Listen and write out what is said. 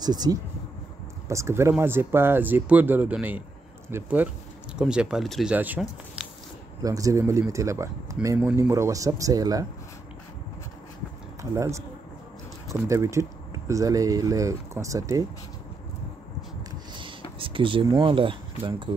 Ceci, parce que vraiment j'ai peur de le donner, j'ai peur, comme j'ai pas l'autorisation, donc je vais me limiter là-bas. Mais mon numéro WhatsApp, c'est là. Voilà, comme d'habitude, vous allez le constater. Excusez-moi là, donc.